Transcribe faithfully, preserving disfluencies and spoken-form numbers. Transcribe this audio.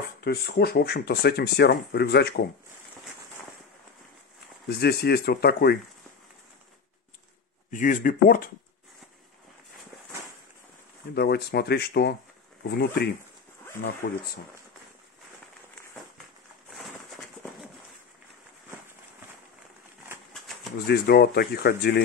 То есть схож, в общем-то, с этим серым рюкзачком. Здесь есть вот такой ю эс би-порт. И давайте смотреть, что внутри находится. Здесь два вот таких отделения.